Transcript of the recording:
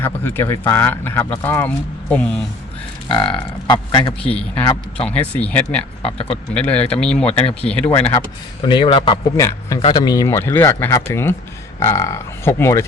ครับก็คือเกียร์ไฟฟ้านะครับ แล้วก็ปุ่ม ปรับการขับขี่นะครับ 2H 4H เนี่ยปรับจะกดปุ่มได้เลยจะมีโหมดการขับขี่ให้ด้วยนะครับ ตัวนี้เวลาปรับปุ๊บเนี่ยมันก็จะมีโหมดให้เลือกนะครับถึง6โหมดเลย